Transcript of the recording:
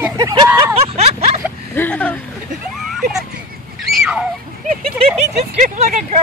He just screamed like a girl.